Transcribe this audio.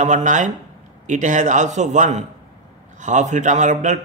Number 9, it has also one half-filled trimerous.